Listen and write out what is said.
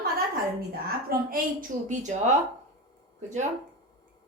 마다 다릅니다. From A to B죠. 그죠?